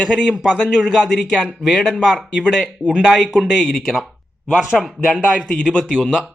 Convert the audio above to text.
ലഹരിയും പതഞ്ഞൊഴുകാതിരിക്കാൻ വേടന്മാർ ഇവിടെ ഉണ്ടായിക്കൊണ്ടേയിരിക്കണം. വർഷം 2021.